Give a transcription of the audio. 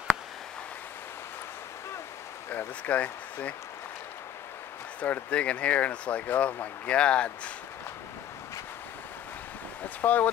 Yeah, this guy, see? He started digging here and it's like, oh my God. That's probably what